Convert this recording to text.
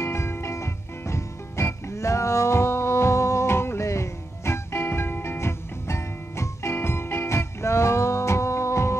Long legs. Long.